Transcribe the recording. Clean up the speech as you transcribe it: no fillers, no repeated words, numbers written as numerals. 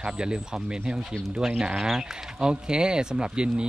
ครับอย่าลืมคอมเมนต์ให้น้องคิมด้วยนะ โอเคสำหรับเย็นนี้